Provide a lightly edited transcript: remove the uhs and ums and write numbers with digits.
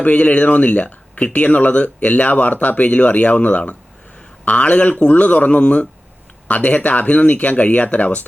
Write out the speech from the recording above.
പേജിൽ എഴുതണമെന്നില്ല, കിട്ടിയെന്നുള്ളത് എല്ലാ വാർത്താ പേജിലും അറിയാവുന്നതാണ്. ആളുകൾക്കുള്ളു തുറന്നൊന്ന് അദ്ദേഹത്തെ അഭിനന്ദിക്കാൻ കഴിയാത്തൊരവസ്ഥ.